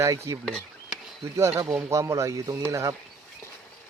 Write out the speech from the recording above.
ได้คลิปเลย สุดยอดครับผมความอร่อยอยู่ตรงนี้แหละครับ